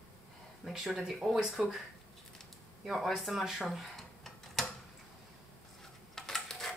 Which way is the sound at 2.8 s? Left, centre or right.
Centre.